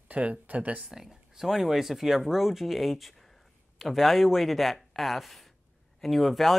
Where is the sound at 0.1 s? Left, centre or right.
Right.